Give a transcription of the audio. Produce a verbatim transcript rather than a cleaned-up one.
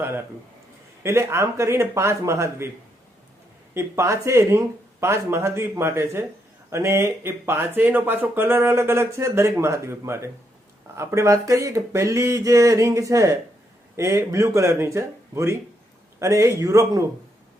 સ્થાન આપ્યું. એટલે આમ કરીને પાંચ મહાદ્વીપ, એ પાંચેય રિંગ પાંચ મહાદ્વીપ માટે છે અને એ પાંચેયનો પાછો કલર અલગ અલગ છે દરેક મહાદ્વીપ માટે. આપણે વાત કરીએ કે પહેલી જે રિંગ છે એ બ્લુ કલરની છે, ભૂરી, અને એ યુરોપનું.